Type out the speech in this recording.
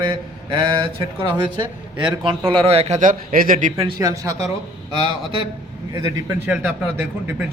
Set করা হয়েছে। এর কন্ট্রোলারও 1000। এই যে ডিফারেন্সিয়াল 17, অতএব এই যে ডিফারেন্সিয়ালটা আপনারা দেখুন।